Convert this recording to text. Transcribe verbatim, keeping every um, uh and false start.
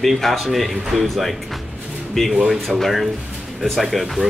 Being passionate includes like being willing to learn. It's like a growth.